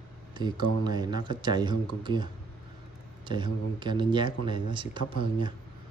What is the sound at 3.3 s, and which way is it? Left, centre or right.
Speech, centre.